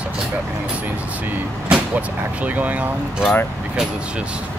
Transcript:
Stuff like that behind the scenes to see what's actually going on. Right. Because it's just.